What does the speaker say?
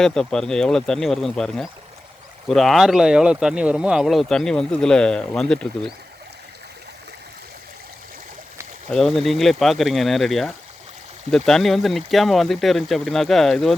வேகத்தை பாருங்கள், எவ்வளோ தண்ணி வருதுன்னு பாருங்கள். ஒரு ஆறில் எவ்வளோ தண்ணி வருமோ அவ்வளோ தண்ணி வந்து இதில் வந்துட்டுருக்குது. அதை வந்து நீங்களே பார்க்குறீங்க நேரடியாக. இந்த தண்ணி வந்து நிற்காமல் வந்துக்கிட்டே இருந்துச்சு அப்படின்னாக்கா இது வந்து.